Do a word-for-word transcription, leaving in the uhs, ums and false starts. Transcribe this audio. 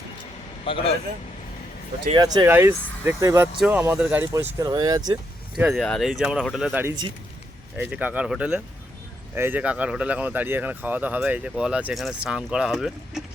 তো ঠিক আছে গাইস, দেখতেই পাচ্ছ আমাদের গাড়ি পরিষ্কার হয়ে গেছে, ঠিক আছে। আর এই যে আমরা হোটেলে দাঁড়িয়েছি, এই যে কাকার হোটেলে, এই যে কাকার হোটেলে এখন দাঁড়িয়ে এখানে খাওয়া দাওয়া হবে। এই যে কল আছে, এখানে স্নান করা হবে।